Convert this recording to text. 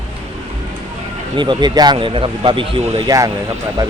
นี่ประเภทย่างเลยนะครับบาร์บีคิวเลยย่างเลยครับบาร์